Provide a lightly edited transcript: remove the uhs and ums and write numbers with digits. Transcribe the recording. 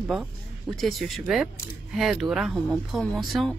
و tissu شباب. هادو راهم en promotion.